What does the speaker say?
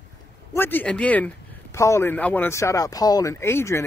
And then Paul and I want to shout out Paul and Adrian.